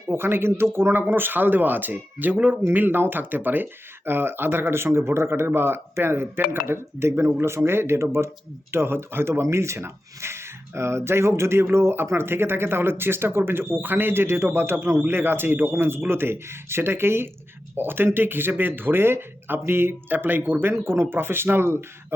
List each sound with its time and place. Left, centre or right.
0.1 s speech: right